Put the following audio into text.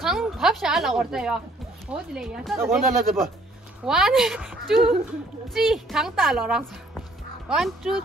གངས་བབས་ཤག་ལ་འོར་ད་ཡོ། འོ་དེ་ལས་ཡ་ས་ད་གོང་ད་ལ་དེ་པ། One, two, three. གངས་ལྟ་ལོ་རང་ཚོ། One, two,